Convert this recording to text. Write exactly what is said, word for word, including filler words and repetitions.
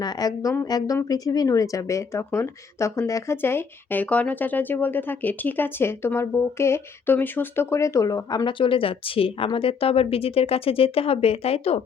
একদম একদম পৃথিবী নড়ে যাবে। তখন তখন দেখা যায় কর্ণ চ্যাটার্জি বলতে থাকে, ঠিক আছে, তোমার বউকে তুমি সুস্থ করে তোলো, আমরা চলে যাচ্ছি, আমাদের তো আবার বিজিতের কাছে যেতে হবে, তাই তো?